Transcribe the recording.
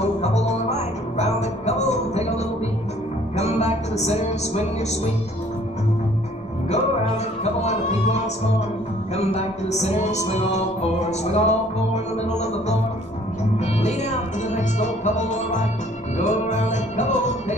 Couple on the right, round the couple, take a little peek. Come back to the center, swing your sweep. Go round the couple and a peek once more. Come back to the center, swing all four in the middle of the floor. Lead out to the next old couple on the right. Go round that couple, take